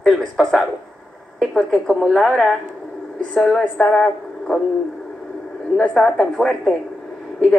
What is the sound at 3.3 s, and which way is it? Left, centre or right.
Speech, centre.